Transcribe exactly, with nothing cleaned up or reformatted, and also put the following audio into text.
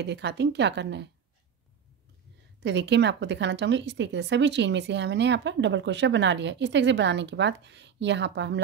दिखाती हूँ क्या करना है। तो देखिए मैं आपको दिखाना चाहूँगी इस तरीके से सभी चेन में से मैंने यहाँ पर डबल क्रोशिया बना लिया। इस तरीके से बनाने के बाद यहाँ पर हम।